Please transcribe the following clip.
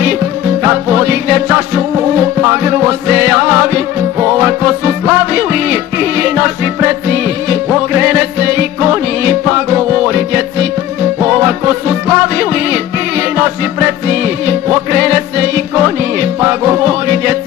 Kad podigne čašu, a grlo se javi, ovako su slavili i naši preci. Okrene se ikoni pa govori djeci. Ovako su slavili i naši preci. Okrene se ikoni pa govori djeci.